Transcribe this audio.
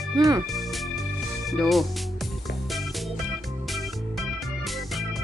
ดู